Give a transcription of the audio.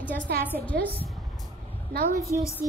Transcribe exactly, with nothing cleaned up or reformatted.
Just as it is. Now if you see.